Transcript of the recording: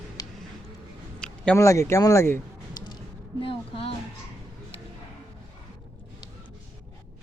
কেমন লাগে, কেমন লাগে? নাও খাও।